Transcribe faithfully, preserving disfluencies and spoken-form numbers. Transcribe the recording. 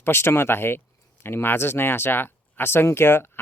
स्पष्ट मत आहे आणि माझंच नाही, अशा असंख्य.